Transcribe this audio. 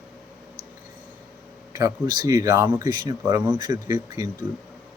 ঠাকুর শ্রী রামকৃষ্ণ পরমহংসদেব কিন্তু